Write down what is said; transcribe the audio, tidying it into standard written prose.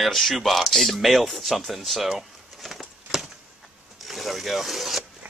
I got a shoebox. I need to mail something, so here's how we go.